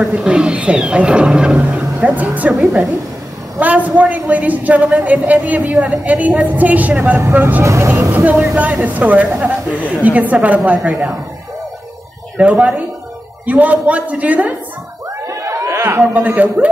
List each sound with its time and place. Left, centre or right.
0.0 s a woman's voice: centre
7.6 s speech: right
8.1 s a woman's voice: right
13.5 s a woman's voice: right
15.2 s a sound: right
16.0 s a woman's voice: right